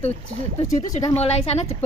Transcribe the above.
7 itu sudah mulai sana jebol.